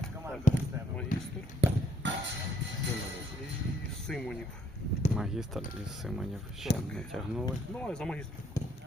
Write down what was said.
Магістр. І Симонів. Магістр і Симонів ще не тягнули. Давай за магістр.